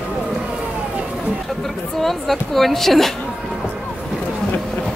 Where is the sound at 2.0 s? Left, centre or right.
Centre.